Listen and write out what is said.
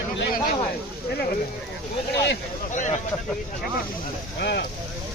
19.